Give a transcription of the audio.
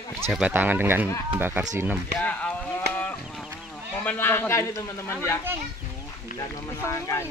Berjabat tangan dengan Mbak Karsinem. Ya Allah. Momen langka ini teman-teman ya. Dan momen langka.